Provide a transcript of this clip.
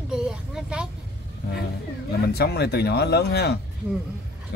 À, là mình sống ở đây từ nhỏ đến lớn ha. Ừ.